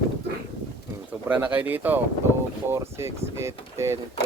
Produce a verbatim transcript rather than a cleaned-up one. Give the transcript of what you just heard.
Hmm, sobra na kayo dito. two, four, six, eight, ten,